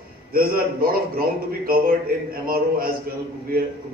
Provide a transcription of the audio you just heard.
There's a lot of ground to be covered in MRO, as Colonel Kubia